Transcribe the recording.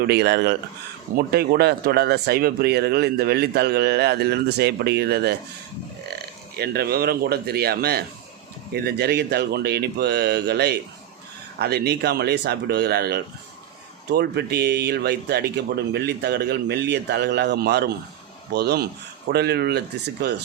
விடுகிறார்கள். முட்டை கூட தொடாத சைவ பிரியர்கள் இந்த வெள்ளித்தாள்களில் அதிலிருந்து செய்யப்படுகிறது என்ற விவரம் கூட தெரியாமல் இந்த ஜரிகைத்தாள் கொண்ட இனிப்புகளை அதை நீக்காமலே சாப்பிடுகிறார்கள். தோல் பெட்டியில் வைத்து அடிக்கப்படும் வெள்ளித்தகடுகள் மெல்லிய தாள்களாக மாறும் போதும் குடலில் உள்ள திசுக்கள்.